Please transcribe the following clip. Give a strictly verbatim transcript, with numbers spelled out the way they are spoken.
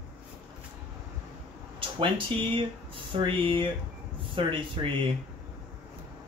Twenty-three thirty-three.